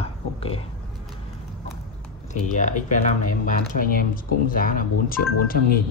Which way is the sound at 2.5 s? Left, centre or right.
Left.